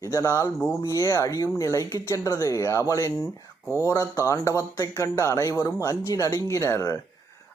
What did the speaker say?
இதனால் பூமியே அழியும் நிலைக்குச் சென்றது. அவளின் கோர தாண்டவத்தைக் கண்ட அனைவரும் அஞ்சி நடுங்கினர்.